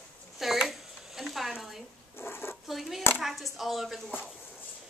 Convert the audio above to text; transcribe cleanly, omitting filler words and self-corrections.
Third, and finally, polygamy is practiced all over the world.